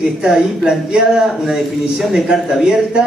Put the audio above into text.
Que está ahí planteada una definición de carta abierta.